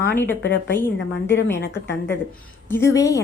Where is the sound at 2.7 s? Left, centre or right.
Centre.